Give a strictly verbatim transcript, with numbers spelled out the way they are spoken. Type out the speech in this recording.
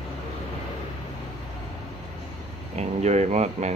Enjoy banget main.